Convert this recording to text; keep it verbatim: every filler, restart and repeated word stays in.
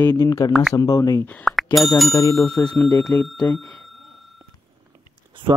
ही दिन करना संभव नहीं। क्या जानकारी है दोस्तों इसमें देख लेते हैं।